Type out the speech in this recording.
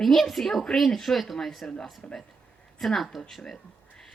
Німці, я українець, що я то маю серед вас робити? Це надто очевидно.